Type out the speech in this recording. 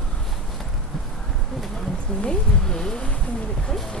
Stevie.